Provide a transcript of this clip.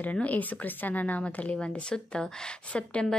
ಯೇಸುಕ್ರಿಸ್ತನ ನಾಮದಲ್ಲಿ ವಂದಿಸುತ್ತಾ ಸೆಪ್ಟೆಂಬರ್.